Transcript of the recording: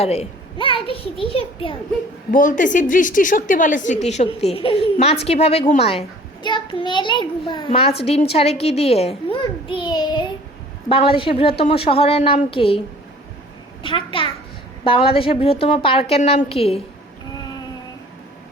পারে। না, এটা স্মৃতিশক্তি হবে। বলতেছি দৃষ্টিশক্তি বলে স্মৃতিশক্তি। মাছ কিভাবে ঘুমায়? চোখ মেলে ঘুমায়। মাছ ডিম ছাড়ে কি দিয়ে? মুখ দিয়ে। বাংলাদেশের বৃহত্তম শহরের নাম কি? ঢাকা। বাংলাদেশের বৃহত্তম পার্কের নাম কি?